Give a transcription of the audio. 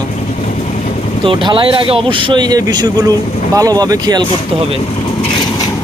তো ঢালাইয়ের আগে অবশ্যই এই বিষয়গুলো ভালোভাবে খেয়াল করতে হবে।